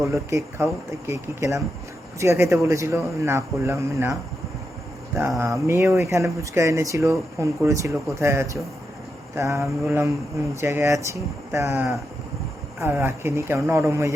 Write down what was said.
বললো কেক খাও, তাই কেকই খেলাম। ফুচকা খেতে বলেছিল, না করলাম না। তা মেয়েও এখানে ফুচকা এনেছিল, ফোন করেছিল কোথায় আছো, তা আমি বললাম অমুক জায়গায় আছি। তা আর রাখেনি, কারণ নরম হয়ে।